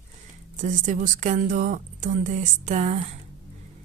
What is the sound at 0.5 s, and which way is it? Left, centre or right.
A woman's voice, right.